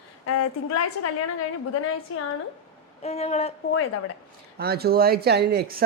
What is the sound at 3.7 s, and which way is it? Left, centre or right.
Speech, left.